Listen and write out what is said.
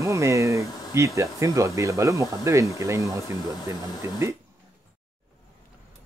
මේ ගීතයක් සින්දුවක් දීලා බලමු මොකද්ද වෙන්නේ කියලා. ඉන්න මම සින්දුවක් දෙන්නම් මෙතෙන්දී.